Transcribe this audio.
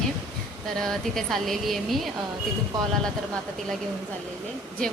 तर तिथे चाललेली आहे मी. तिथून कॉल आला तर मग आता तिला घेऊन चाललेले. जे.